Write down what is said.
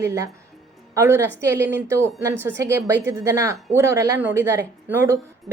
ಅವಳು ರಸ್ತೆಯಲ್ಲಿ ನಿಂತು ನನ್ನ ಸೊಸೆಗೆ ಬೈತಿದ್ದನ್ನ ಊರವರೆಲ್ಲ ನೋಡಿದ್ದಾರೆ ನೋಡು.